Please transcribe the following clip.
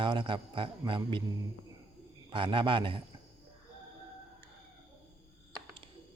นะครับมาบิน ผ่านหน้าบ้านนะฮะ